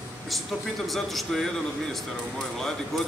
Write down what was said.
Mislim, to pitam zato što je jedan od ministara u mojoj vladi.